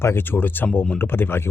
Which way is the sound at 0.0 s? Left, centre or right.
Left.